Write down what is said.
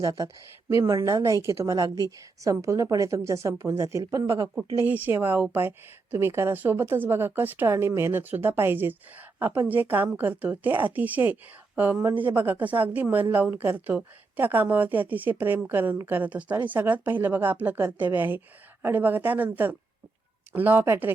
जातात. मी म्हणणार नाही की तुम्हाला अगदी संपूर्णपणे तुमच्या संपून जातील, पण बघा कुठलेही सेवा उपाय तुम्ही करा, सोबतच बघा कष्ट आणि मेहनतसुद्धा पाहिजेच. आपण जे काम करतो ते अतिशय म्हणजे बघा कसं अगदी मन लावून करतो, त्या कामावरती अतिशय प्रेम करून करत असतो आणि सगळ्यात पहिलं बघा आपलं कर्तव्य आहे. आणि बघा त्यानंतर law of attraction.